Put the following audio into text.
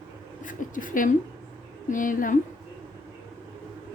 একটি ফ্রেম নিয়ে নিলাম।